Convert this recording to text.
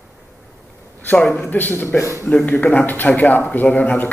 Sorry, this is the bit, Luke, you're going to have to take out because I don't have the